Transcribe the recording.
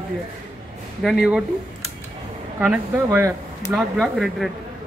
Then you go to connect the wire, black black, red red.